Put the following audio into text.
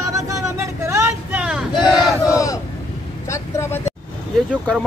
बाबासाहेब आंबेडकरांचा. छत्रपती. ये जो कर्म.